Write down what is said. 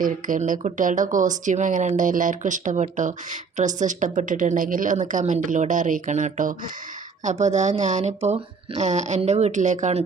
ഇരിക്കുന്നുണ്ട്. കുട്ടികളുടെ കോസ്റ്റ്യൂം എങ്ങനെയുണ്ട്? എല്ലാവർക്കും ഇഷ്ടപ്പെട്ടോ? ഡ്രസ്സ് ഇഷ്ടപ്പെട്ടിട്ടുണ്ടെങ്കിൽ ഒന്ന് കമൻറ്റിലൂടെ അറിയിക്കണം കേട്ടോ. അപ്പോൾ ഇതാ ഞാനിപ്പോൾ എന്റെ വീട്ടിലേക്കാണ്.